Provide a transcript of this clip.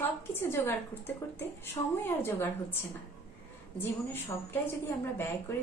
সবকিছু জোগাড় করতে করতে সময় আর জোগাড় হচ্ছে না। জীবনের সবটাই যদি আমরা ব্যয় করে